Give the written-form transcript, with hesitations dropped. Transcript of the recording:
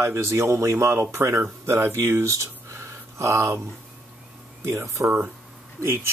Is the only model printer that I've used, you know, for each.